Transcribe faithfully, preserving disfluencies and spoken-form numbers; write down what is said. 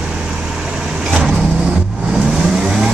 (no speech)